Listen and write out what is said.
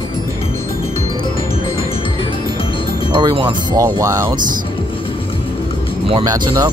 Or we want all wilds. More matching up.